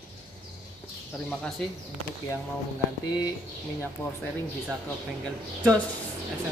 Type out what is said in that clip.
Terima kasih untuk yang mau mengganti minyak power steering bisa ke bengkel Jos.